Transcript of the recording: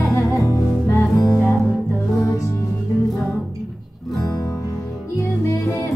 らまぶたを閉じるの。夢。